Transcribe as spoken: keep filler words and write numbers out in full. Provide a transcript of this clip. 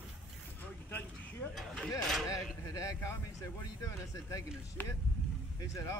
Oh, you taking a shit? Yeah, Dad, Dad called me and said, "What are you doing?" I said, "Taking a shit." He said, "Oh."